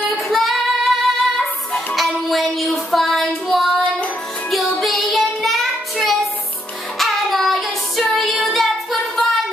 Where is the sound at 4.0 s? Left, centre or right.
Centre.